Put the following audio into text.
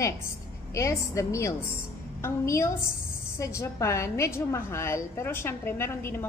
Next is the meals. Ang meals sa Japan, medyo mahal, pero syempre meron din naman.